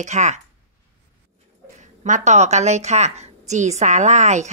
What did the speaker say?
ค่ะ มาต่อกันเลยค่ะ จี่สาหร่าย